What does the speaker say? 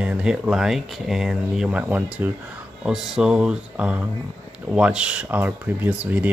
And hit like, and you might want to also watch our previous video.